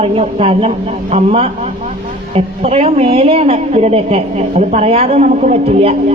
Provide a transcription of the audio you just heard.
പറഞ്ഞു. കാരണം അമ്മ എത്രയോ മേലെയാണ് ഇവരുടെയൊക്കെ, അത് പറയാതെ നമുക്ക് പറ്റില്ല.